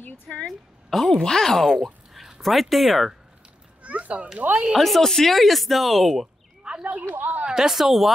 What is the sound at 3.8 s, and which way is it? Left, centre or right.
Speech, right.